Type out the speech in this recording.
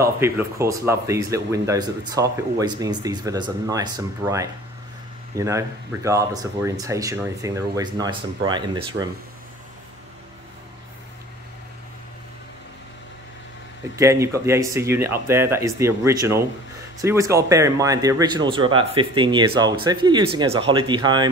A lot of people, of course, love these little windows at the top. It always means these villas are nice and bright, you know, regardless of orientation or anything, they're always nice and bright in this room. Again, you've got the AC unit up there. That is the original. So you always got to bear in mind the originals are about 15 years old. So if you're using it as a holiday home